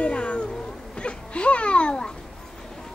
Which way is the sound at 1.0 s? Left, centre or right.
Left.